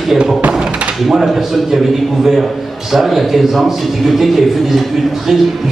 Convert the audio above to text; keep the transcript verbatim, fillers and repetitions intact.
Qui est important. Et moi, la personne qui avait découvert ça, il y a quinze ans, c'était quelqu'un qui avait fait des études très